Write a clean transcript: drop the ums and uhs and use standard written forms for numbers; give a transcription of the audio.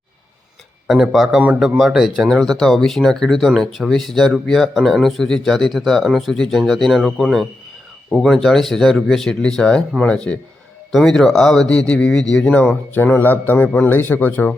અને પાકા મંડપ માટે જનરલ તથા ઓબીસીના ખેડૂતોને 26,000 રૂપિયા અને અનુસૂચિત જાતિ તથા અનુસૂચિત જનજાતિના લોકોને 39,000 રૂપિયા જેટલી સહાય મળે છે. તો મિત્રો, આ બધી હતી વિવિધ યોજનાઓ, જેનો લાભ તમે પણ લઈ શકો છો.